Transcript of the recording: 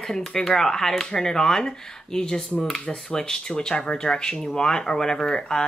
Couldn't figure out how to turn it on. You just move the switch to whichever direction you want or whatever.